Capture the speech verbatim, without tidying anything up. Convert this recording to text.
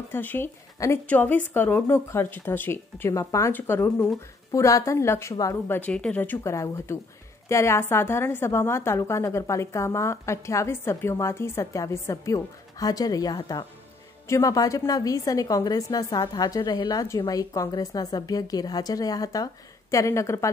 થશે અને ચોવીસ કરોડનો ખર્ચ થશે, જેમાં પાંચ કરોડનું પુરાતન લક્ષ્યવાળું બજેટ રજૂ કરાયું હતું. ત્યારે આ સાધારણ સભામાં તાલુકા નગરપાલિકામાં અઠ્યાવીસ સભ્યોમાંથી સત્યાવીસ સભ્યો હાજર રહ્યા હતા, જેમાં ભાજપના વીસ અને કોંગ્રેસના સાત હાજર રહેલા, જેમાં એક કોંગ્રેસના સભ્ય ગેરહાજર રહ્યા હતા. ત્યારે નગરપાલિકા